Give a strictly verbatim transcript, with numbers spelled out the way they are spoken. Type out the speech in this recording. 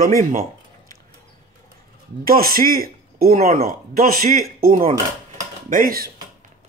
Lo mismo. Dos sí, uno no. Dos sí, uno no. ¿Veis?